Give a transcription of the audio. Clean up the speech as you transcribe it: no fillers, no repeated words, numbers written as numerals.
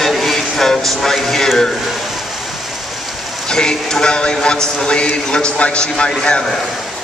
Heat, folks, right here. Kate Dwelley wants the lead. Looks like she might have it.